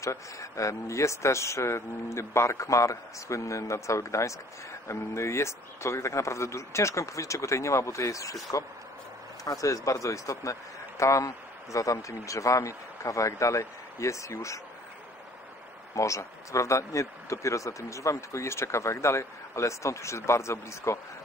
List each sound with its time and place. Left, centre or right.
0.0 s speech: left
15.9 s speech: left